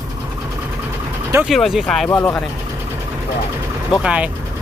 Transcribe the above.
เจ้าคิดว่าสิขายบ่รถคันนี้ บ่ขาย.